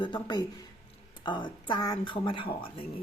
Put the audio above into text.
ต้องไป จ้างเขามาถอนอะไรอย่างนี้